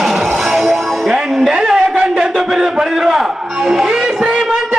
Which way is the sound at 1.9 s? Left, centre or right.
Centre.